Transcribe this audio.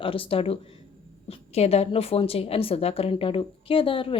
అరుస్తాడు. కేదార్ నువ్వు ఫోన్ చేయి అని సుధాకర్ అంటాడు. కేదార్.